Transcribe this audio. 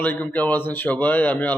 আলাইকুম, কেমন আছেন সবাই? আমি।